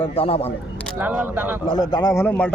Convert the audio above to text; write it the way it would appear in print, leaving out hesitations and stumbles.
দানা ভালো, লালের দানা ভালো, মালটা।